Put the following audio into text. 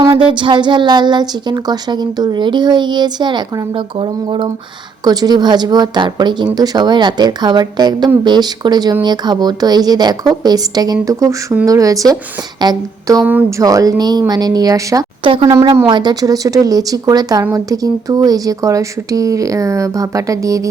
আমাদের ঝাল ঝাল লাল লাল চিকেন কষা কিন্তু রেডি হয়ে গিয়েছে। আর এখন আমরা গরম গরম কচুরি ভাজবো, আর তারপরে কিন্তু সবাই রাতের খাবারটা একদম বেশ করে জমিয়ে খাবো। তো এই যে দেখো পেস্টটা কিন্তু খুব সুন্দর হয়েছে, একদম ঝোল নেই, মানে নিরাশা। তো এখন আমরা ময়দা ছোটো ছোটো লেচি করে তার মধ্যে কিন্তু এই যে কড়াইশুটির ভাপাটা দিয়ে।